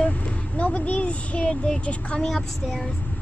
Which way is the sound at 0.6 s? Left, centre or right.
Left.